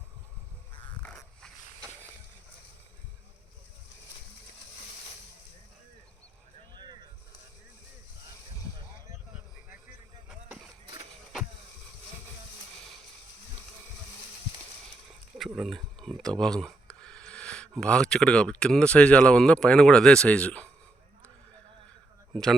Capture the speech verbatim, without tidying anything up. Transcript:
చూడండి ఎంత బాగుంది. బాగా చిక్కడగా కింద సైజు ఎలా ఉందో పైన కూడా అదే సైజు. జెండా.